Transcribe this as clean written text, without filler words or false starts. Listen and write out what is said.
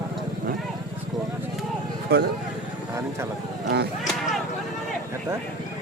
Score. Ani chalak. Eta?